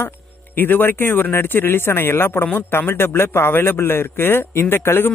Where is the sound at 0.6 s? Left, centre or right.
Left.